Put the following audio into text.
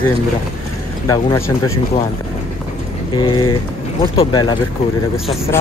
Sembra da 1 a 150. E molto bella per correre questa strada.